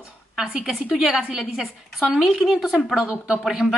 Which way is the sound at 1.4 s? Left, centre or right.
Centre.